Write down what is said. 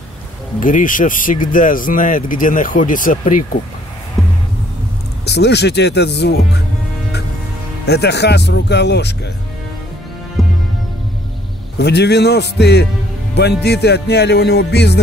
Гриша всегда знает, где находится прикуп. Слышите этот звук? Это хас рука-ложка. В 90-е бандиты отняли у него бизнес.